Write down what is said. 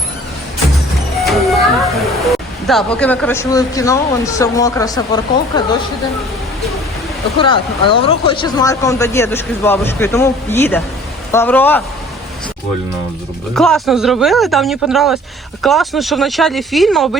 Да, поки ми, коротше, були в кіно, вон все мокро, вся парковка, дощ іде. Акуратно. А Лавро хоче з Марком до дідушки з бабушкою, тому їде. Лавро! Прикольно зробили. Класно зробили, там мені понравилось. Класно, що в начале фільму.